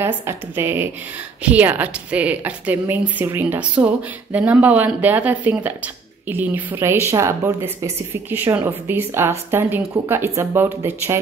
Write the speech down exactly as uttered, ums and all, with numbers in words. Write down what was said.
At the here at the at the main cylinder. So the number one, the other thing that ilinifurahisha about the specification of this uh, standing cooker, it's about the child.